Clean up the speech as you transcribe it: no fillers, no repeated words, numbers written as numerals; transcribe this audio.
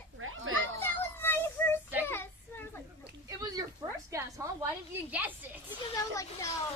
Rabbit. That was my first guess. I was like, It was your first guess, huh? Why didn't you guess it? Because I was like, no.